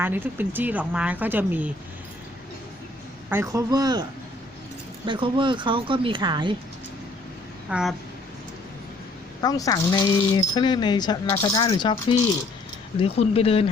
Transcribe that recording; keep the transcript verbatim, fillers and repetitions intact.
นี้ที่เป็นจี้ดอกไม้ก็จะมี ใบ cover ใบ cover เขาก็มีขาย อ่า ต้องสั่งในเขาเรียกใน Lazada หรือ Shopee หรือคุณไปเดิน